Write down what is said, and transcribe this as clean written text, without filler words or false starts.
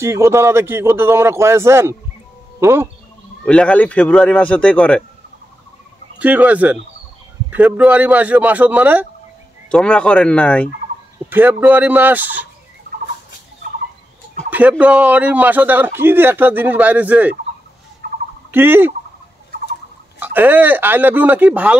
কি কথা না কি কথা তোমরা কয়েছেন? হুম, ওইলা খালি ফেব্রুয়ারি মাসতে করে। কি কয়েছেন? ফেব্রুয়ারি মাসত মানে? তোমরা করেন নাই। ফেব্রুয়ারি মাস, ফেব্রুয়ারি মাসত এখন কি যে একটা জিনিস বাইরেছে, কি এ I love you নাকি ভালো।